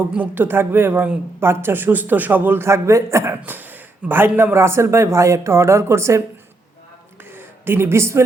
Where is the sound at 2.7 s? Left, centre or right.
Right.